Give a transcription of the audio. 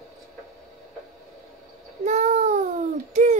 No, dude.